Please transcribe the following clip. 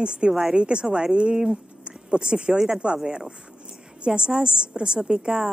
Στιβαρή και σοβαρή υποψηφιότητα του Αβέροφ. Για σας προσωπικά,